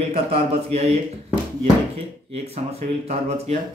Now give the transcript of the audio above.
का तार बच गया एक, ये देखिए एक समरसेबल तार बच गया।